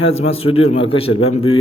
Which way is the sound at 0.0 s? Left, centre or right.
Left.